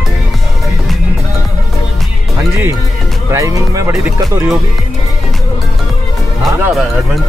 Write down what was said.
हाँ जी, ड्राइविंग में बड़ी दिक्कत हो रही होगी। हाँ? मजा आ रहा है, एडवेंचर।